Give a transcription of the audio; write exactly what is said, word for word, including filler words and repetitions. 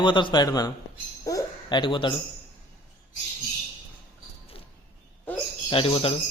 పోతాడు spider man? ఎక్కడికి పోతాడు? ఎక్కడికి పోతాడు?